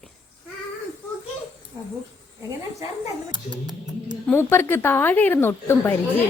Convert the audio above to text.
മൂപ്പർക്ക് താഴെ ഇരുന്ന് ഒട്ടും പരിചയം.